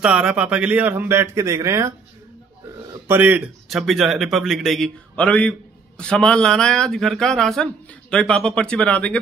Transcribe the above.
आ रहा है पापा के लिए और हम बैठ के देख रहे हैं parade 26 Republic day की। और अभी सामान लाना है आज घर का राशन, तो अभी पापा पर्ची बना देंगे।